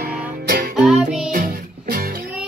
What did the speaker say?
Ari.